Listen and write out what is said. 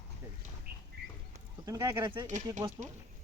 तर तुम्ही काय करायचं, एक एक वस्तू.